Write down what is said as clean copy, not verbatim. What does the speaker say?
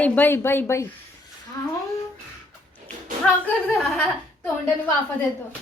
बाई बाई बाई. हा कर, तोंडाने वाफा देतो.